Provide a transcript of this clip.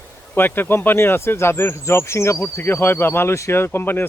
কয়েকটা কোম্পানি আছে যাদের জব সিঙ্গাপুর থেকে হয় বা মালয়েশিয়ার কোম্পানি।